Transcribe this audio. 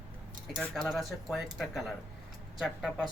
এটার কালার আছে কয়েকটা কালার, চারটা পাঁচ।